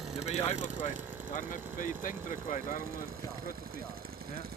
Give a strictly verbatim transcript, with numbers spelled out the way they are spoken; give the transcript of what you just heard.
Je bent je uitlaat kwijt. Daarom heb je, ben je tankdruk kwijt. Daarom uh, pruttelt hij. Ja.